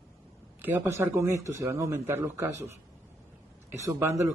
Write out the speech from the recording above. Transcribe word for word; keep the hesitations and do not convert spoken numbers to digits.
¿Qué va a pasar con esto? Se van a aumentar los casos. Esos vándalos.